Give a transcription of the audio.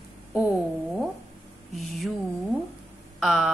O, U, R.